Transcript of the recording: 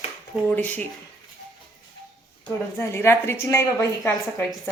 थोडीशी कडक झाली. रात्रीची नाही बाबा ही, काल सकाळची.